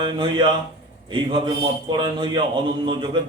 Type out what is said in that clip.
হইয়া, এইভাবে মতপরায়ণ হইয়া অনন্য যোগের।